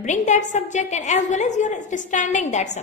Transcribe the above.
That subject and as well as you are understanding that subject.